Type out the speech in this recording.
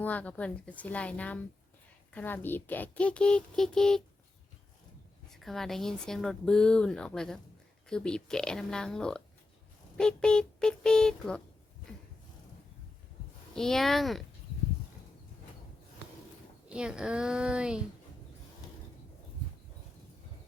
งัวกับเพิ่นก็สิไล่นำ คันว่าบีบแกะกิ๊กกิ๊กกิ๊กกิ๊ก คันว่าได้ยินเสียงรถบืนออกเลยก็คือบีบแกะนำหลังโลด ปิ๊กปิ๊กปิ๊กปิ๊กโลด เอียง เอียงเอ้ย